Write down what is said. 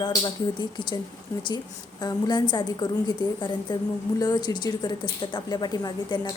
बाकी होती किचनची. मुलांचं आधी करून घेते, कारण तर मग मुलं चिडचिड करत असतात आपल्या पाठीमागे, त्यांना.